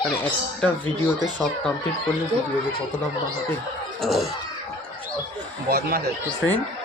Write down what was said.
মানে একটা ভিডিওতে সব কমপ্লিট করলে ভিডিও যে কত লম্বা হবে। বদমাশ। তো ফ্রেন্ড।